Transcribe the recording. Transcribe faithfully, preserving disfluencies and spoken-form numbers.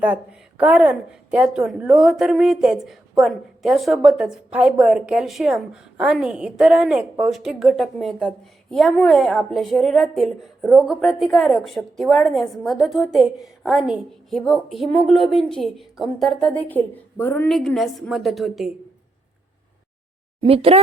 कारण त्यातून लोह तर मिळतेच, पण त्यासोबतच फायबर, कॅल्शियम आणि इतर अनेक पौष्टिक घटक मिळतात. यामुळे आपल्या शरीरातील रोगप्रतिकारक शक्ती वाढण्यास मदत होते आणि हिमो हिमोग्लोबिनची कमतरता देखील भरून निघण्यास मदत होते. मित्रांनो.